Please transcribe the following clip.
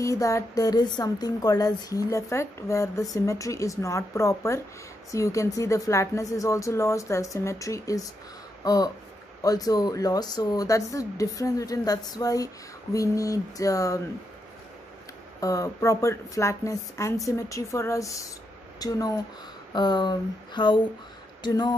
That there is something called as heel effect, where the symmetry is not proper. So you can see the flatness is also lost, the symmetry is also lost. So that's the difference between, that's why we need proper flatness and symmetry for us to know how to know.